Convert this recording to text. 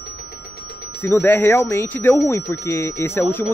Se não der, realmente deu ruim, porque esse é o último.